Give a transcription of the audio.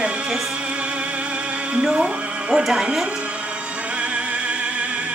Lucas? No? Or Diamond?